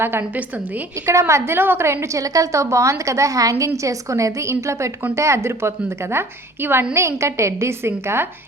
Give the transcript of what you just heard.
కనిపిస్తుంది. ఇక్కడ మధ్యలో ఒక రెండు చిలకలతో బాగుంది కదా హ్యాంగింగ్ చేసుకునేది, ఇంట్లో పెట్టుకుంటే అదిరిపోతుంది కదా. ఇవన్నీ ఇంకా టెడ్డీస్ ఇంకా.